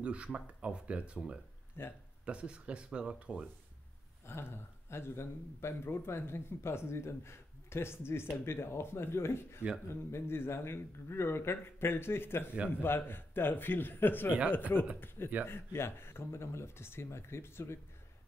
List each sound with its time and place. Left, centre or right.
0.0 s speech: centre
1.8 s a man's voice: left
2.2 s speech: centre
4.3 s a man's voice: left
12.5 s speech: centre
12.8 s a man's voice: left
15.4 s a man's voice: left